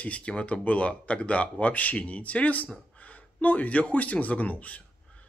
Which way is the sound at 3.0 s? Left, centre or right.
Left.